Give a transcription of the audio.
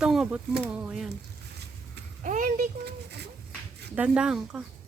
Ito ang abot mo, oh, ayan. Eh, hindi ko. Dandahan ka.